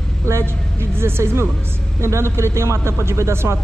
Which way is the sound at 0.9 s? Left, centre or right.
Right.